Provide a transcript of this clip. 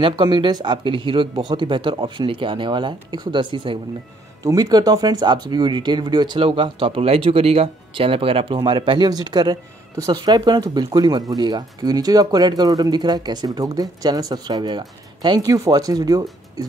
In upcoming days आपके लिए hero एक बहुत ही बेहतर ऑप्शन लेके आने वाला है 110 सेगमेंट में। तो उम्मीद करता हूँ फ्रेंड्स आप सभी को डिटेल वीडियो अच्छा लगा तो आप लोग लाइक जो करिएगा। चैनल पर अगर आप लोग हमारे पहले विजिट कर रहे हैं तो सब्सक्राइब करना तो बिल्कुल ही मत भूलिएगा, क्योंकि नीचे जो आपको red colour button दिख रहा है कैसे भी ठोक दे, चैनल सब्सक्राइब हो जाएगा। Thank you for watching video. इस।